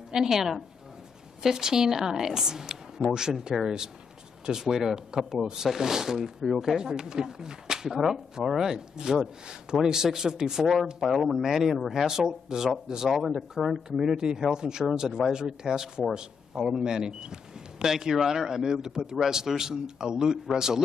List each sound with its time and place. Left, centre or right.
0.1 s speech: centre
6.8 s a man's voice: centre
13.1 s speech: centre
13.7 s a man's voice: centre